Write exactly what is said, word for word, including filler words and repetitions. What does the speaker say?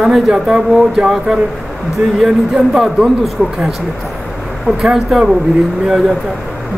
नहीं जाता, वो जाकर यानी अंधा धुंध उसको खींच लेता है और खींचता है, वो भी रेंज में आ जाता है।